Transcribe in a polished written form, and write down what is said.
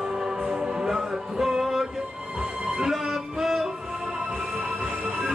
La drogue, la mort.